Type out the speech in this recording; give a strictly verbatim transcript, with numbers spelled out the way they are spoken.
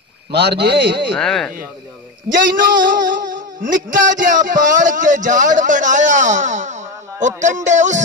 मार जी। जैनू निक्का जिहा पाल के झाड़ बनाया, ओ कंडे उस।